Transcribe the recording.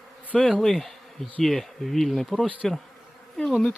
цегли, є вільний простір, і вони